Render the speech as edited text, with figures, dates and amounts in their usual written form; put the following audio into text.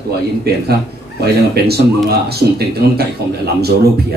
Tua inn pen kha, huai leng a pension nung a, a sum tengteng hon kaikhawm leh lam zou lou phial.